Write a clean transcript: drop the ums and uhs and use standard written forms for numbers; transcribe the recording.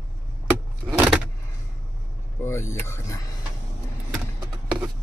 Поехали.